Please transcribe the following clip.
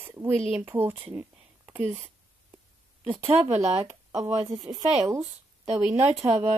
Really important, because the Turbolag, otherwise if it fails, there'll be no turbo